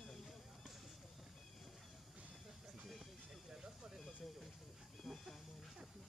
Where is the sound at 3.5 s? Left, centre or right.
Right.